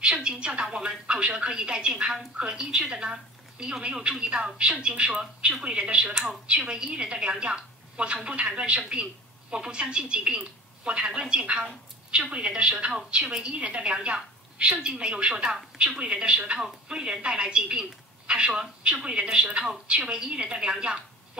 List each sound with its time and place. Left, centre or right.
0.0 s a woman's voice: centre